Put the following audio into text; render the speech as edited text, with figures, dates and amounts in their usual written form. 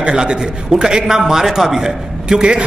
कहलाते थे। उनका एक नाम मारिका भी है, क्योंकि।